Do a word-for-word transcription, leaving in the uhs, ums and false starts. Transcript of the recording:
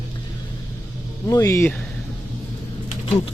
Ну і тут.